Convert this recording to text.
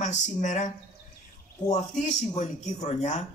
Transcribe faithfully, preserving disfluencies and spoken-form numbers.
Σήμερα που αυτή η συμβολική χρονιά.